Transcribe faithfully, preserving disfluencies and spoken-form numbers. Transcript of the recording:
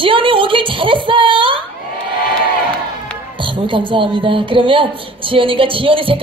지연이 오길 잘했어요. 너무 감사합니다. 그러면 지연이가 지연이 색깔.